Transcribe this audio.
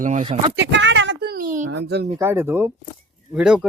मला सांग. अहो, ते काढा ना तुम्ही. हा, चल मी काढतो व्हिडिओ.